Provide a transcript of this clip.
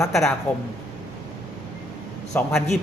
กฎาคม